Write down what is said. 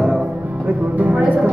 Por eso.